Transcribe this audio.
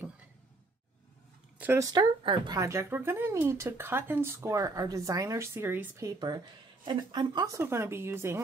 So to start our project, we're going to need to cut and score our designer series paper. And I'm also going to be using